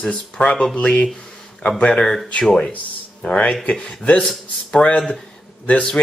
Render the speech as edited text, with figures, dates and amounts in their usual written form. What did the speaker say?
Is probably a better choice. All right, this spread, this